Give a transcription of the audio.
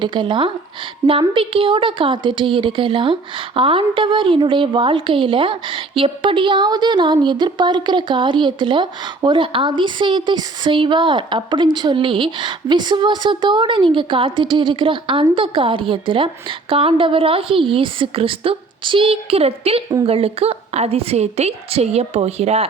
இருக்கலாம், நம்பிக்கையோடு காத்துட்டு இருக்கலாம். ஆண்டவர் என்னுடைய வாழ்க்கையில் எப்படியாவது நான் எதிர்பார்க்கிற காரியத்தில் ஒரு அதிசயத்தை செய்வார் அப்படின்னு சொல்லி விசுவாசத்தோடு நீங்கள் காத்துட்டு இருக்கிற அந்த காரியத்தில் ஆண்டவராகிய இயேசு கிறிஸ்து சீக்கிரத்தில் உங்களுக்கு அதிசயத்தை செய்ய போகிறார்.